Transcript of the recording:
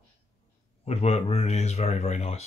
Woodwork really is very, very nice.